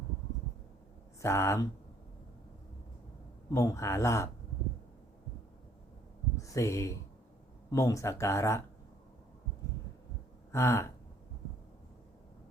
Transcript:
3. มุ่งหาลาภ 4. มุ่งสักการะ 5.